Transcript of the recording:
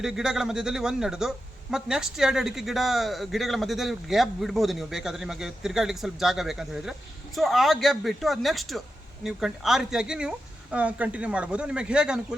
ಗಿಡಗಳ ಮಧ್ಯದಲ್ಲಿ ಒಂದು ನೆಡೋದು, ಮತ್ತು ನೆಕ್ಸ್ಟ್ ಎರಡು ಅಡಿಕೆ ಗಿಡಗಳ ಮಧ್ಯದಲ್ಲಿ ಗ್ಯಾಪ್ ಬಿಡ್ಬೋದು ನೀವು ಬೇಕಾದರೆ, ನಿಮಗೆ ತಿರ್ಗಾಡ್ಲಿಕ್ಕೆ ಸ್ವಲ್ಪ ಜಾಗ ಬೇಕಂತ ಹೇಳಿದರೆ. ಸೊ ಆ ಗ್ಯಾಪ್ ಬಿಟ್ಟು ಅದು ನೆಕ್ಸ್ಟ್ ನೀವು ಆ ರೀತಿಯಾಗಿ ನೀವು ಕಂಟಿನ್ಯೂ ಮಾಡ್ಬೋದು. ನಿಮಗೆ ಹೇಗೆ ಅನುಕೂಲ.